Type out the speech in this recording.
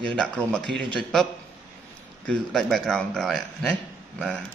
យើងដាក់ chroma key យើងចុចពឹបគឺដាច់ background ក្រោយណាបាទ។